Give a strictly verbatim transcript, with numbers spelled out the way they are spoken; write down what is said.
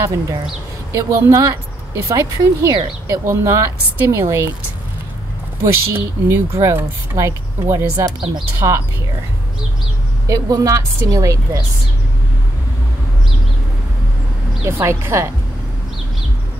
Lavender. It will not, if I prune here, it will not stimulate bushy new growth like what is up on the top here. It will not stimulate this if I cut.